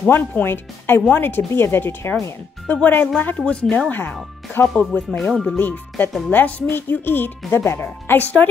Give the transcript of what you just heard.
One point, I wanted to be a vegetarian, but what I lacked was know-how, coupled with my own belief that the less meat you eat, the better. I started